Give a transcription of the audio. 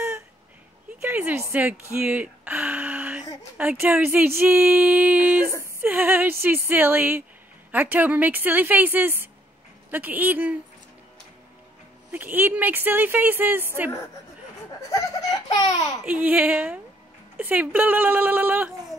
You guys are so cute. October, say cheese. She's silly. October makes silly faces. Look at Eden. Look at Eden makes silly faces. Say, yeah. Say blah, blah, blah, blah, blah, blah.